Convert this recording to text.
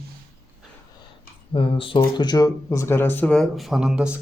Soğutucu ızgarası ve fanında.